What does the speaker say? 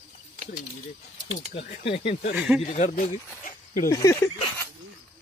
Reel.